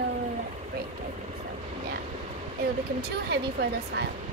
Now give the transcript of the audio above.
Break, I think so. Yeah, it'll become too heavy for this file.